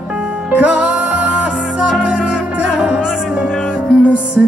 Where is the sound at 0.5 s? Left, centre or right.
Centre.